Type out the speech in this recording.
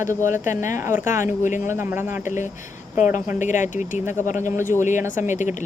അതുപോലെ തന്നെ അവർക്ക് ആനുകൂല്യങ്ങൾ നമ്മുടെ നാട്ടിൽ provident fund, gratuity എന്നൊക്കെ പറഞ്ഞ് നമ്മൾ ജോലി ചെയ്യണ സമയത്ത് കിട്ടില്ല.